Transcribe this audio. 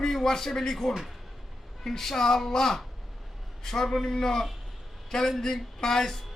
হোয়াটসঅ্যাপে লিখুন, ইনশাআল্লাহ সর্বনিম্ন চ্যালেঞ্জিং প্রাইস।